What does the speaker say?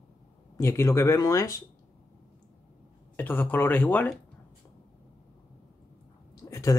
Y aquí lo que vemos es estos dos colores iguales. Este